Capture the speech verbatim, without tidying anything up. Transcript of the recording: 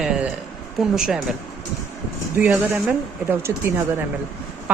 পনেরোশো M L, দুই হাজার এম এল, এটা হচ্ছে তিন হাজার এম এল।